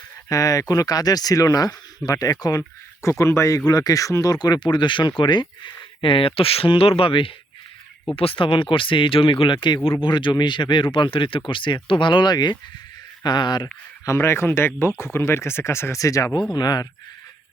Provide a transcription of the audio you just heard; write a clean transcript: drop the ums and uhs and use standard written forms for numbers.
কোনো কাজের ছিল না, বাট এখন খোকন ভাই এগুলাকে সুন্দর করে পরিদর্শন করে এত সুন্দরভাবে উপস্থাপন করছে, এই জমিগুলাকে উর্বর জমি হিসাবে রূপান্তরিত করছে, এত ভালো লাগে। আর আমরা এখন দেখব খোকন ভাইয়ের কাছাকাছি যাব, ওনার।